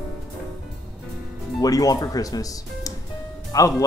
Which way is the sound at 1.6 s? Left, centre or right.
Centre.